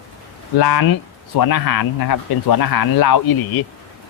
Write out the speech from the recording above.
ร้านสวนอาหารนะครับ เป็นสวนอาหารลาวอีหลี